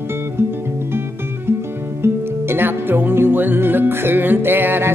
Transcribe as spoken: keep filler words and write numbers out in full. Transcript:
And I've thrown you in the current that I